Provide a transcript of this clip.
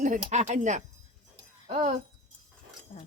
น่ะเออ